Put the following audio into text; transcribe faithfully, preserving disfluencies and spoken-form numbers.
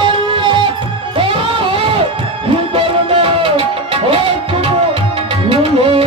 ही बोलना हो तुम।